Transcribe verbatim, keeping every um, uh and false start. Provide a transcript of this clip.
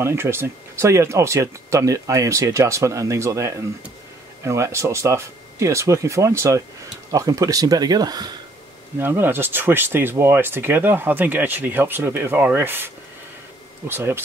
Interesting. So yeah, obviously I've done the A M C adjustment and things like that and, and all that sort of stuff. Yeah, it's working fine, so I can put this thing back together. Now I'm gonna just twist these wires together. I think it actually helps a little bit of R F. Also helps